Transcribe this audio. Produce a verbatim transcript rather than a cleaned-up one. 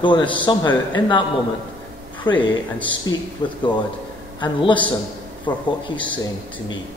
Going to somehow, in that moment, pray and speak with God and listen for what He's saying to me.